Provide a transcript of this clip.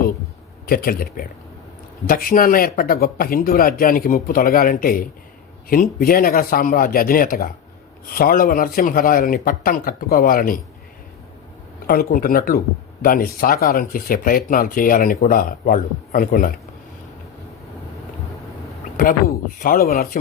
చర్చలు జరిపాడు. దక్షిణాన ఏర్పడ్డ గొప్ప హిందూ రాజ్యానికి ముప్పు తొలగాలంటే విజయనగర సామ్రాజ్య అధినేతగా సాళువ నరసింహరాయలని పట్టం కట్టుకోవాలని అనుకుంటున్నట్లు దాన్ని సాకారం చేసే ప్రయత్నాలు చేయాలని కూడా వాళ్ళు అనుకున్నారు. ప్రభు సాళువ.